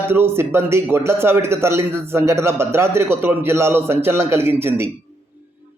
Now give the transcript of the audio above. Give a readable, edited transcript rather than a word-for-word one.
సిబ్బంది గొడ్ల చావిడికి తరలించిన సంఘటన భద్రాద్రి కొత్తగూడెం జిల్లాలో సంచలనం కలిగించింది.